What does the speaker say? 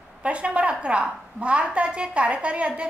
प्रश्न नंबर 11, भारताचे कार्यकारी अध्यक्ष.